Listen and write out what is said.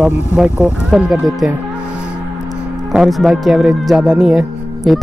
हम बाइक को बंद कर देते हैं। और इस बाइक की एवरेज ज़्यादा नहीं है, ये।